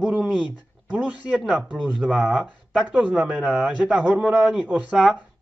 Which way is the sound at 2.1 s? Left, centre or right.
Centre.